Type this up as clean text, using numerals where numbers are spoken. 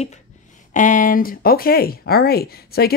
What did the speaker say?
And okay, all right. So I guess